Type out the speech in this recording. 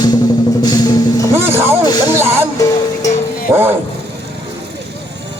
มีเขาแหลมๆโอ้ย